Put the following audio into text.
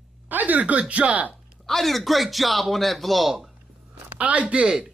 I did a good job. I did a great job on that vlog. I did.